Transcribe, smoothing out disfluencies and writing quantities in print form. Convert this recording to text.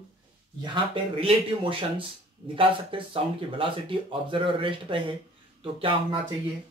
यहाँ पे relative motions निकाल सकते हैं। साउंड की velocity observer rest पे है तो क्या होना चाहिए?